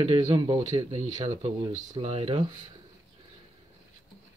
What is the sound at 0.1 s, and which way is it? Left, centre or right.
Speech, right.